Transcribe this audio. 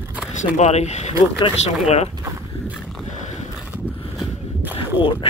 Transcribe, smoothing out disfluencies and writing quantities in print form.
Somebody will crack somewhere, or